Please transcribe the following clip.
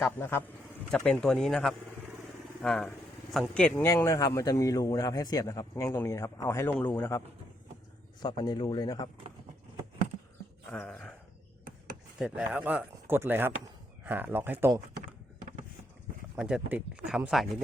กลับนะครับ จะเป็นตัวนี้นะครับ สังเกตแง่งนะครับ มันจะมีรูนะครับ ให้เสียบนะครับ แง่งตรงนี้นะครับ เอาให้ลงรูนะครับ สอดไปในรูเลยนะครับ เสร็จแล้วก็กดเลยครับ หาล็อกให้ตรง มันจะติดค้ำสายนิด